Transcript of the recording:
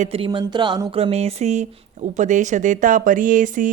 गायत्री मंत्र अनुक्रमेसी उपदेश देता परियेसी.